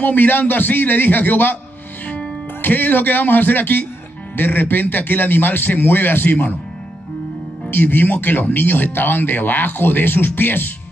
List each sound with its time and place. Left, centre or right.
0.0 s speech: left
7.7 s speech: left